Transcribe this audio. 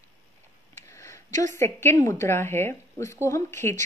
जो सेकेंड मुद्रा है उसको हम खेच।